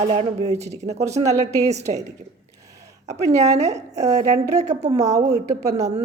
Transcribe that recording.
പാലാണ് ഉപയോഗിച്ചിരിക്കുന്നത്. കുറച്ച് നല്ല ടേസ്റ്റായിരിക്കും. അപ്പം ഞാൻ 2.5 കപ്പ് മാവ് ഇട്ട് ഇപ്പം.